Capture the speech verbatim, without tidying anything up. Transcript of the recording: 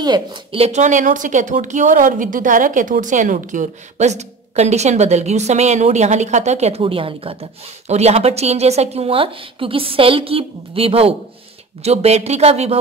है, electron anode से cathode की ओर और विद्युत धारा कैथोड से एनोड की ओर, बस कंडीशन बदल गई। उस समय एनोड यहां लिखा था, कैथोड यहां लिखा था। और यहां पर चेंज ऐसा क्यों हुआ? क्योंकि सेल की विभव, जो बैटरी का विभव।